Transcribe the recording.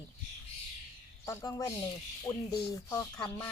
ตอนกลางเว็นนี่อุ่นดี พอค่ำมา